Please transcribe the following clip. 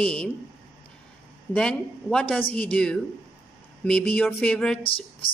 Then what does he do? Maybe your favorite.